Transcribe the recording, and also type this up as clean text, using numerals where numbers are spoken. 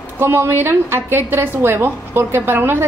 Como miran, aquí hay 3 huevos, porque para una